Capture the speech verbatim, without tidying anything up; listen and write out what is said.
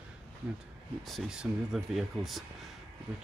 And you can see some of the other vehicles which.